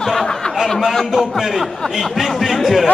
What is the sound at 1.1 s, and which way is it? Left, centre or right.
Speech, centre.